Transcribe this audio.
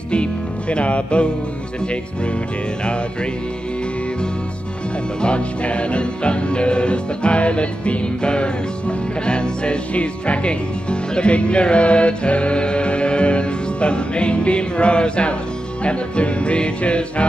Deep in our bones and takes root in our dreams. And the launch cannon thunders, the pilot beam burns. Command says she's tracking, the big mirror turns. The main beam roars out, and the plume reaches high.